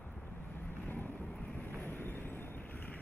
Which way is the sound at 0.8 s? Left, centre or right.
Left.